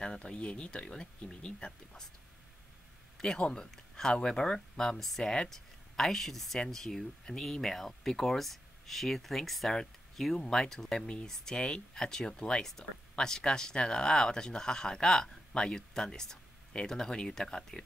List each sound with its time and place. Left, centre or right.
0.0 s speech: centre
3.3 s speech: left
3.7 s speech: centre